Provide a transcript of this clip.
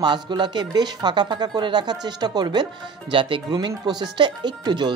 মাছগুলোকে বেশ ফাঁকা ফাঁকা করে রাখার চেষ্টা করবেন, যাতে গ্রুমিং প্রসেসটা একটু জলদি।